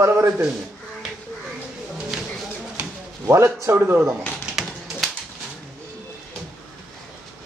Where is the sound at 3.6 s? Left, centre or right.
Right.